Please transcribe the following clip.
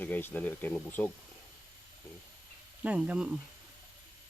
Guys, dali kay mabusog. Nang.